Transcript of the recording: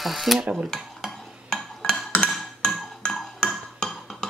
Así a revolver.